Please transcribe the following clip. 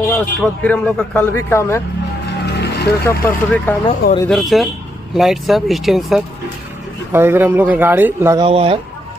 होगा। उसके बाद फिर हम लोग का कल भी काम है, फिर उसका परसों भी काम है। और इधर से लाइट सब, स्टैंड सब, और इधर हम लोग का गाड़ी लगा हुआ है।